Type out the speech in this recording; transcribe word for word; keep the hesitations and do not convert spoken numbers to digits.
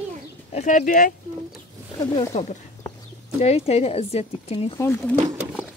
خبي خبي خبر. جاي تايرة أزياتي كني خون.